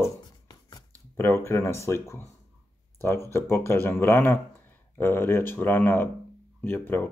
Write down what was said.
Preokrene sliku. Tako kad pokažem vrana, riječ vrana je preokrenuta.